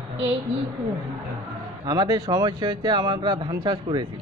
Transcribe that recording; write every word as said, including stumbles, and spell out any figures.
A E O. আমাদের সমস্যা হচ্ছে, আমরা ধান চাষ করেছি।